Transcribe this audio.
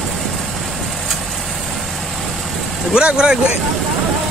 ঘুরা ঘুরা।